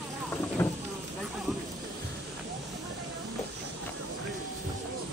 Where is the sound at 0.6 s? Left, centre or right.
Centre.